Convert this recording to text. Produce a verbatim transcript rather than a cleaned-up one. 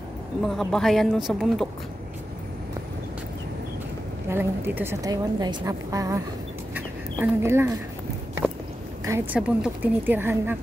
Mga kabahayan nun sa bundok. Galing dito sa Taiwan, guys, napaka ano nila. Kahit sa bundok tinitirhan na.